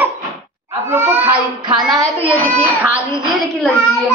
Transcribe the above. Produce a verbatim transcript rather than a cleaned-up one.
आप लोग को खाई खाना है तो ये देखिए खा लीजिए, लेकिन ललचिए।